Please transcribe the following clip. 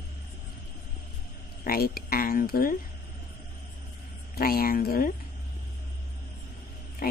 Right angle triangle.